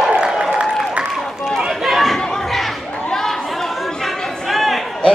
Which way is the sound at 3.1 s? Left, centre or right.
Centre.